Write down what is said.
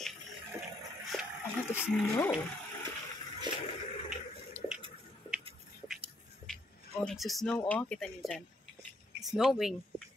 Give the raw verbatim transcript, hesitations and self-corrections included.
A lot of snow. Oh, nagsusnow, oh. Kita niyo dyan. Snowing.